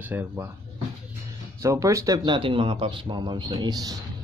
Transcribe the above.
Reserva. So first step natin mga paps, mga mams, no, is